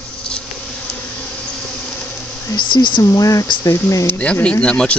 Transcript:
I see some wax they've made. They haven't eaten that much of